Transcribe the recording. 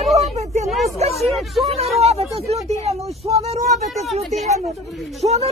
Робите? Ну скажіть, що ви робите з людиною? Що ви робите з людиною? Що ви